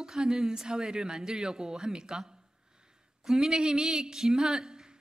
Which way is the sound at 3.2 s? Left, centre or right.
Centre.